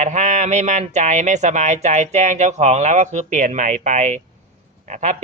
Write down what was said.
ถ้าไม่มั่นใจไม่สบายใจแจ้งเจ้าของแล้วก็คือเปลี่ยนใหม่ไป ถ้า